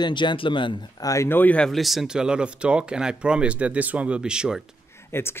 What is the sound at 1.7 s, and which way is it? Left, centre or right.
Speech, centre.